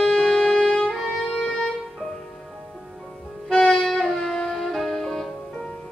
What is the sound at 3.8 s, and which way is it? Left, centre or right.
Wind instrument, centre.